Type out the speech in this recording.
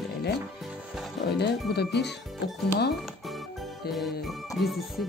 TL. Böyle bu da bir okuma dizisi.